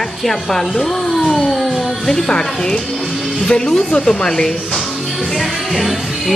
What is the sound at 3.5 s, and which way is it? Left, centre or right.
Speech, left.